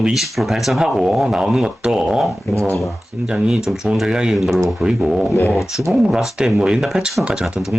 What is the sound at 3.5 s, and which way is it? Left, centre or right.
Speech, centre.